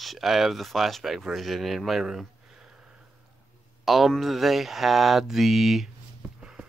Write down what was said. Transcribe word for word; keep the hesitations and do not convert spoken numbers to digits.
I have the flashback version in my room. Um, they had the.